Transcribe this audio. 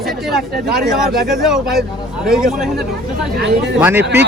মানে।